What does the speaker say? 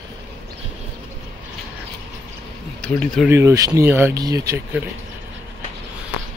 थोड़ी थोड़ी रोशनी आ गई है, चेक करें।